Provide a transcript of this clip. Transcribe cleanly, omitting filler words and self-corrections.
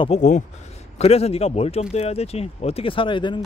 보고, 그래서 네가 뭘 좀 더 해야 되지, 어떻게 살아야 되는.